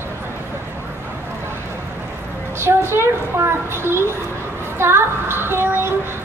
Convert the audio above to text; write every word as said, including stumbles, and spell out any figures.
Children want peace. Stop killing.